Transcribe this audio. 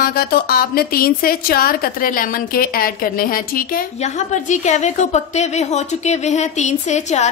का, तो आपने 3 से 4 कतरे लेमन के ऐड करने हैं, ठीक है। यहाँ पर जी कहवे को पकते हुए हो चुके हुए हैं 3 से 4।